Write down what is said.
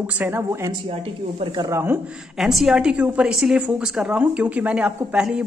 है ना वो एनसीईआरटी के ऊपर कर रहा हूं। एनसीईआरटी के ऊपर इसीलिए फोकस कर रहा हूं क्योंकि मैंने आपको पहले ही